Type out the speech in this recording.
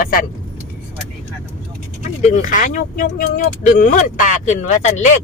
ว่าซั่น สวัสดีค่ะท่านผู้ชม มันดึงขายกยกยกยกดึงมื่นตาขึ้นว่าซั่นเลข